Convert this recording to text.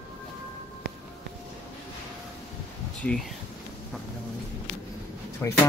G 25.